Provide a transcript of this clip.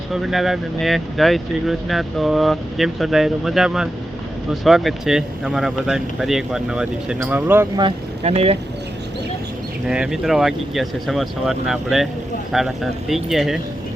સ્વામિનારાયણ અને જય શ્રી કૃષ્ણ. તો કેમ છો ડાયરો, મજામાં? તો સ્વાગત છે તમારા બધાને ફરી એકવાર નવા દિવસે નવા વ્લોગમાં. કાની ને મિત્રો, વાગી ગયા છે સવાર સવારના, આપણે 7:30 થઈ ગયા છે.